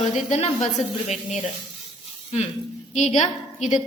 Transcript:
ಉಳ್ದಿದ್ದನ್ನ ಬಸದ್ ಬಿಡ್ಬೇಕು ನೀರು. ಈಗ ಇದಕ್ಕೆ.